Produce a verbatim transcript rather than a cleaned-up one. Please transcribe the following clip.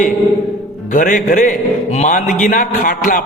ઘરે ઘરે માંદગીના ખાટલા.